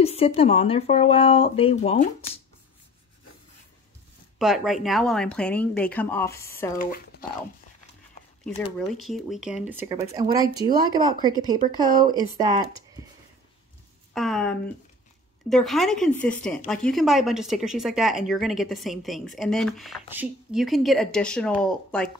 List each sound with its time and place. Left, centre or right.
0.0 s speech: centre
4.4 s speech: centre
6.8 s speech: left
8.7 s speech: centre
14.1 s speech: centre